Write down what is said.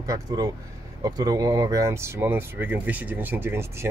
O którą omawiałem z Szymonem z przebiegiem 299 tysięcy.